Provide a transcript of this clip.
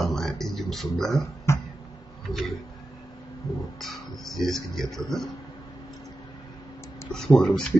Идем сюда. Вот здесь где-то, да? Смотрим.